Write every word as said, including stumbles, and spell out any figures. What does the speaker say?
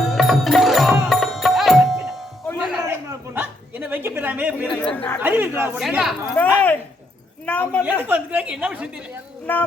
ஆ, என்ன வைக்க பிறாமே அறிவு இருக்கா உனக்கு? டேய், நாம எதுக்கு வந்துக்கிறாங்க? என்ன விஷயம் தெரியல. நான்.